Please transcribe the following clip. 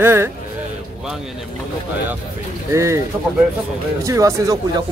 Kubanga eno emmotoka yaffe. Biki bye wasinze okuwulira ku?